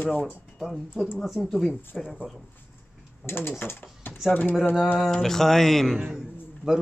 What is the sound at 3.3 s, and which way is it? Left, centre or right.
Speech, left.